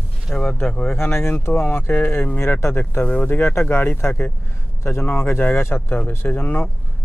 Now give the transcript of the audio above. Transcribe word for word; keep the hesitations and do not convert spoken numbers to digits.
এবার দেখো, এখানে কিন্তু আমাকে এই মিররটা দেখতে হবে, ওদিকে একটা গাড়ি থাকে, তার জন্য আমাকে জায়গা ছাড়তে হবে, সেই জন্য।